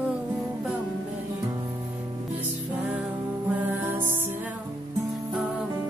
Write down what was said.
About me. Just found myself.